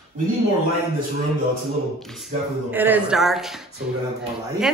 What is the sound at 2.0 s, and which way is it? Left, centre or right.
A woman's voice, centre.